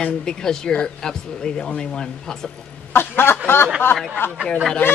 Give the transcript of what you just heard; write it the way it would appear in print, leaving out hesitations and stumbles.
And because you're absolutely the only one possible. I would like to hear that. I